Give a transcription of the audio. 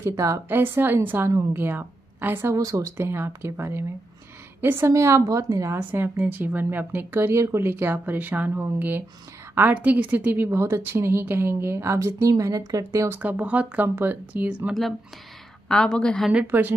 किताब, ऐसा इंसान होंगे आप, ऐसा वो सोचते हैं आपके बारे में। इस समय आप बहुत निराश हैं अपने जीवन में, अपने करियर को लेकर आप परेशान होंगे। आर्थिक स्थिति भी बहुत अच्छी नहीं कहेंगे। आप जितनी मेहनत करते हैं उसका बहुत कम चीज़, मतलब आप अगर 100%